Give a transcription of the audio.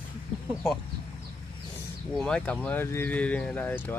Ủa, máy cầm đi đây.